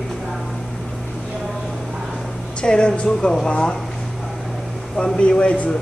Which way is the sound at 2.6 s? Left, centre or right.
Centre.